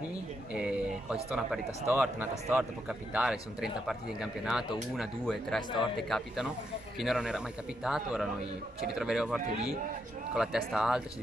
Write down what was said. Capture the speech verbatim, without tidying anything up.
E oggi sta una partita storta, un'altra storta, può capitare, sono trenta partite in campionato, una, due, tre storte capitano, finora non era mai capitato, ora noi ci ritroveremo martedì con la testa alta, ci